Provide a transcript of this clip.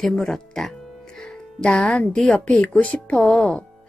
되물었다. 난 네 옆에 있고 싶어.